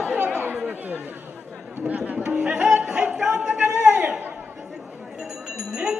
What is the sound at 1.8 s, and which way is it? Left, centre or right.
Tabla, right.